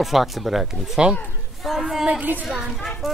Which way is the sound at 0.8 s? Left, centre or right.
Centre.